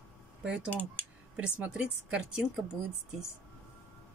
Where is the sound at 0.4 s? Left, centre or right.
Centre.